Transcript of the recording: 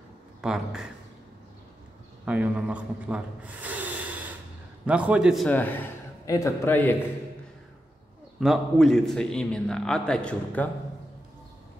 Парк района Махмутлар. Находится этот проект на улице именно Ататюрка.